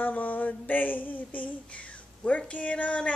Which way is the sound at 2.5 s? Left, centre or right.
Left.